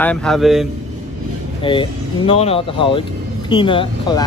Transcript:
I'm having a non-alcoholic pina colada.